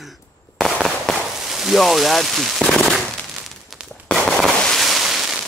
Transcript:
Yo, that's insane.